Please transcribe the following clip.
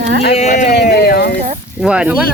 Yes. One.